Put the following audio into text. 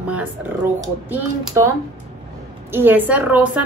Más rojo tinto. Y ese rosa